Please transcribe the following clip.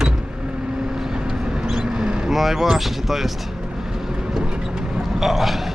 No i właśnie to jest. O.